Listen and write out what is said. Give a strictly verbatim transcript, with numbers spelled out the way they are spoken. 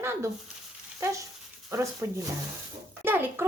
Маринаду теж розподіляю. Далі.